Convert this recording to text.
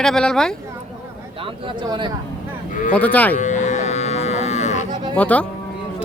এটা বেলাল ভাই? দাম তো যাচ্ছে অনেক। কত চাই? কত?